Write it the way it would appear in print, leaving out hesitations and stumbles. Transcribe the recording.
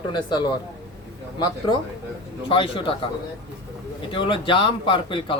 কটনের সালোয়ার মাত্র 600 টাকা। এটা হলো জাম পার্পেল কালার।